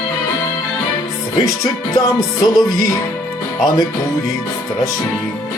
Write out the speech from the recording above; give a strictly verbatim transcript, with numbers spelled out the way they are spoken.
Свищуть там солов'ї, а не кулі страшні.